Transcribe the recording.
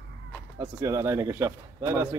Hast du es ja alleine geschafft. Nein, das